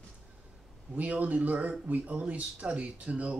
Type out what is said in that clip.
We only learn, we only study to know